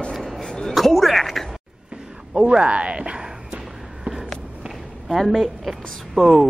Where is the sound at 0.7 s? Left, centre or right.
Centre.